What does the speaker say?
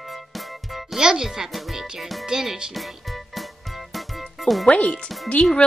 You'll just have to wait till dinner tonight. Wait, do you really?